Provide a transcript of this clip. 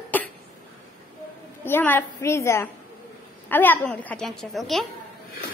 ये हमारा फ्रिज है, अभी आप लोगों को दिखाते हैं अच्छे से। ओके।